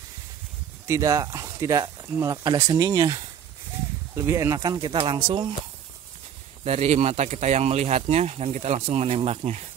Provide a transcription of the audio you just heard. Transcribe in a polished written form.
Tidak ada seninya. Lebih enakan kita langsung dari mata kita yang melihatnya dan kita langsung menembaknya.